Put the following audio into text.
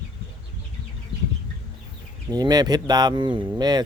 มีแม่เพชรดำแม่